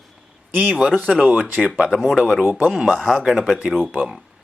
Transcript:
ఈ వరుసలో వచ్చే 13వ రూపం మహాగణపతి రూపం.